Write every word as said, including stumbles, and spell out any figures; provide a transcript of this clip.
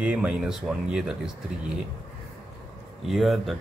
A minus one A, that is three A. Here that.